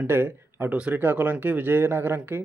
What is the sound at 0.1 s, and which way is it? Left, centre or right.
Speech, right.